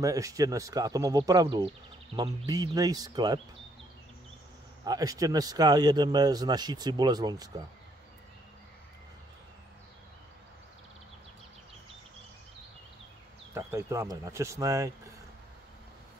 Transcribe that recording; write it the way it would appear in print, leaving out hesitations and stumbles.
Ještě dneska, a to mám opravdu, mám bídnej sklep a ještě dneska jedeme z naší cibule z loňska. Tak tady to dáme na česnek.